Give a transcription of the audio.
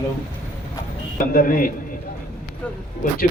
అందరినీ వచ్చి.